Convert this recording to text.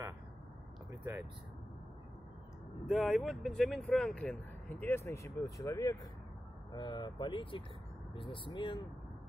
Обретаемся. Да, и вот Бенджамин Франклин. Интересный еще был человек, политик, бизнесмен.